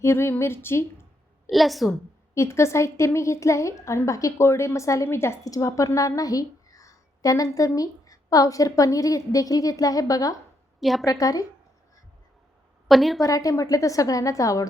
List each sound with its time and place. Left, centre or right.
0.0 s a woman's voice: left
1.5 s a woman's voice: centre
2.3 s a woman's voice: left
5.0 s a woman's voice: left
5.5 s a woman's voice: left
10.8 s a woman's voice: centre
11.0 s a woman's voice: left
12.9 s a woman's voice: centre
13.2 s a woman's voice: left